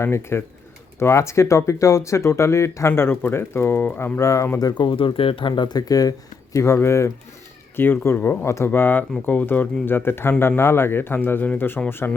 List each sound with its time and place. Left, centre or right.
0.0 s speech: left
4.6 s speech: left